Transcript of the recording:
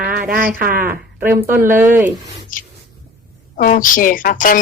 ได้ค่ะ เริ่มต้นเลย โอเคค่ะจะ